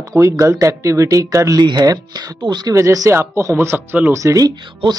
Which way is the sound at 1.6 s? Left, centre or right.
Right.